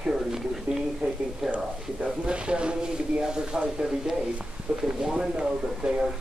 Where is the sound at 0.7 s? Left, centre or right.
Right.